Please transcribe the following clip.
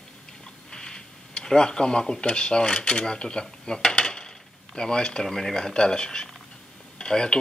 Rahkamaku tässä on. Tuli vähän no, tää maistelu meni vähän tällaiseksi. Tämä ihan.